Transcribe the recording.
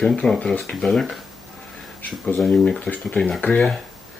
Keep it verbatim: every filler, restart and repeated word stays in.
Piętro, a teraz kibelek. Szybko, zanim mnie ktoś tutaj nakryje.